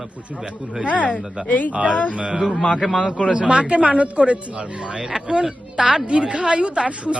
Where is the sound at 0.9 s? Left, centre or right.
Left.